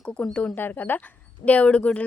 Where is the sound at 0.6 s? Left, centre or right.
Left.